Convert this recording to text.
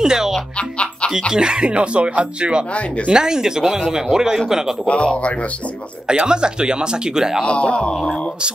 んだよ。いきなりのそういう発注は。ないんです。ないんですよ。ごめんごめん。俺が良くなかった、これは。わかりました。すいません。あ、山崎と山崎ぐらい。あ、もうこれはもうね、